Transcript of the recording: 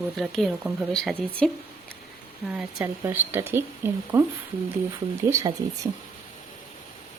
সুভদ্রাকে এরকমভাবে সাজিয়েছি, আর চারিপাশটা ঠিক এরকম ফুল দিয়ে ফুল দিয়ে সাজিয়েছি।